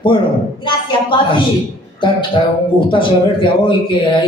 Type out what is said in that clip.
Bueno. Gracias, papi. Así, tanta, un gustazo de verte a vos y que ahí.